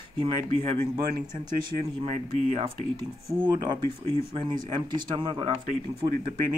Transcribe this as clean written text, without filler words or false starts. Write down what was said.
He might be having burning sensation. He might be after eating food, or before, when he's empty stomach or after eating food, if the pain.